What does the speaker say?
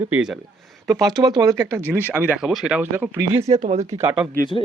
পেয়ে যাবে। তো first of all তোমাদেরকে একটা জিনিস আমি দেখাবো, সেটা হচ্ছে দেখো প্রিভিয়াস ইয়ার তোমাদের কি কাট অফ গিয়েছিল।